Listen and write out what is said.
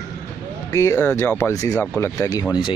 कि job policies आपको लगता है कि होनी चाहिए?